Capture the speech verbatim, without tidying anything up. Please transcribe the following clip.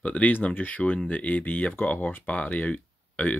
But the reason I'm just showing the A B, I've got a horse battery out, out of